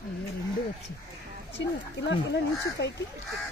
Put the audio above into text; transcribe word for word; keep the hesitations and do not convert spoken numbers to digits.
అయ్యో రెండు వచ్చి చిన్న ఇలా ఇలా నుంచి పైకి.